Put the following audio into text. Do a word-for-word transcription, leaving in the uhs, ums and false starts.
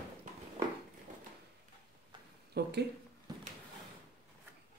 Okay.